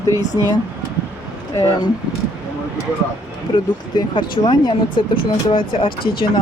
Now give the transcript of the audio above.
Різні продукти харчування. Ну, це те, що називається artigianale.